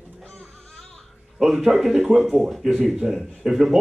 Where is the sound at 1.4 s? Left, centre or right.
Centre.